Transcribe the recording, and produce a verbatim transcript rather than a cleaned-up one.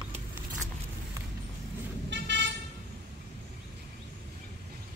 (no speech)